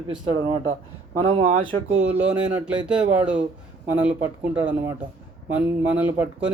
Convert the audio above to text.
నడిపిస్తాడు అనమాట. మనం ఆశకు లోనైనట్లయితే వాడు మనల్ని పట్టుకుంటాడు అనమాట. మనల్ని పట్టుకొని.